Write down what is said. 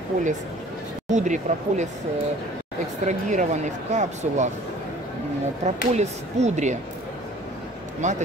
Прополис в пудре, прополис экстрагированный в капсулах, прополис в пудре.